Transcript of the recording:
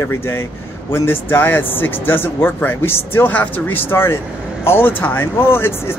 Every day when this Diad 6 doesn't work right. We still have to restart it all the time. Well, it's